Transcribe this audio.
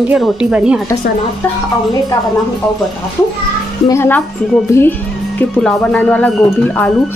ये रोटी बनी, आटा सनात। और मैं का बनाहूँ अउ बतात हूँ। मैं है ना गोभी के पुलाव बनाने वाला, गोभी आलू।